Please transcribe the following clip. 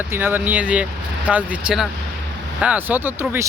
3,000 নিয়ে যেয়ে কাজ দিচ্ছে না। হ্যাঁ, স্বতন্ত্র।